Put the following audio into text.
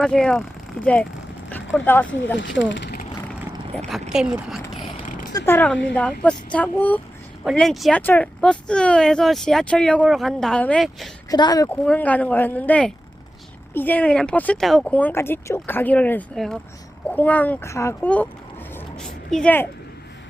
안녕하세요. 이제 밖으로 나왔습니다. 또 밖에입니다. 밖에. 버스 타러 갑니다. 버스 타고 원래는 지하철 버스에서 지하철역으로 간 다음에 그 다음에 공항 가는 거였는데 이제는 그냥 버스 타고 공항까지 쭉 가기로 했어요. 공항 가고 이제.